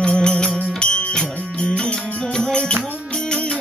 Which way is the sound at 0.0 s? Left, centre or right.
Centre.